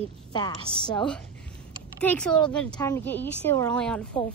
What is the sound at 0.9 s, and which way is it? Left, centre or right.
A woman's voice, centre.